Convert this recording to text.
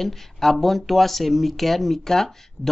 Abonne-toi, c'est Michael Mika.